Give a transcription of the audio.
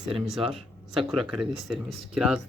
Var. Sakura karideslerimiz, kiraz.